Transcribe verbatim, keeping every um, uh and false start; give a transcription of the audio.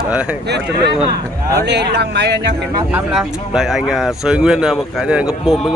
Đấy, quá chất lượng luôn. Đây anh uh, sơi nguyên một cái này ngập mồm.